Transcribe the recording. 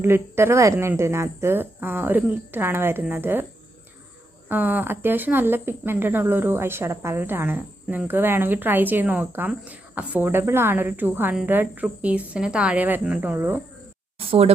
Glitter വരുന്നുണ്ട് ഇതിനകത്ത്. ഒരു ഗ്ലിറ്ററാണ് വരുന്നത്. അത്യാവശ്യം നല്ല പിഗ്മെൻറ്റഡ് ഉള്ളൊരു ഐഷാഡോ പാലറ്റാണ്. നിങ്ങൾക്ക് വേണമെങ്കിൽ ട്രൈ ചെയ്ത് നോക്കാം. അഫോർഡബിൾ ആണ്. ഒരു 200 റുപ്പീസിന് താഴെ വരുന്നുള്ളൂ. അഫോർഡബിൾ.